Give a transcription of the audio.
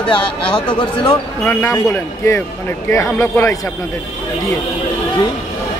আহত করছিল। ওনার নাম বলেন, কে মানে কে হামলা করাইছে আপনাদের দিয়ে? জি।